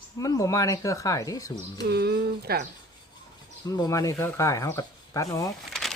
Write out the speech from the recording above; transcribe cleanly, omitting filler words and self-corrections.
มันบ่มาในเครือข่ายได้ศูนย์ อืมค่ะ มันบ่มาในเครือข่ายเฮาก็ตัดออก